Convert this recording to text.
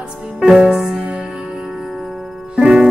Be missing.